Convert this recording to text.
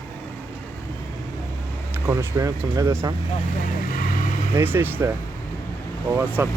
Konuşmayı unuttum, ne desem. Neyse işte. O WhatsApp.